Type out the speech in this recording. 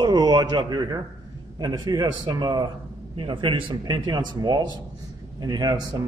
Hello, Oddjob Viewer here. And if you have some, if you're gonna do some painting on some walls and you have some